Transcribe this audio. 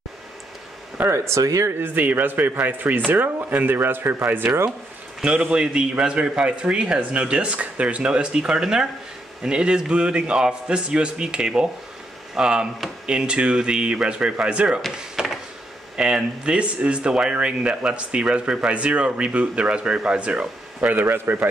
Alright, so here is the Raspberry Pi 3 Zero and the Raspberry Pi Zero. Notably, the Raspberry Pi 3 has no disk, there's no SD card in there, and it is booting off this USB cable into the Raspberry Pi Zero. And this is the wiring that lets the Raspberry Pi Zero reboot the Raspberry Pi Zero, or the Raspberry Pi.